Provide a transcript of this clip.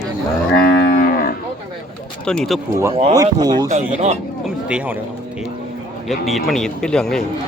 ตัวนี้ตัวผู้อะ โอ้ย ผู้สี่ตัว มันเตะเฮาเดี๋ยวเตะ เดี๋ยวดีดมานี่เป็นเรื่องเลย